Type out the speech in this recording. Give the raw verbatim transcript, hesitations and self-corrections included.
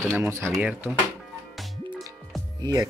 Tenemos abierto y aquí.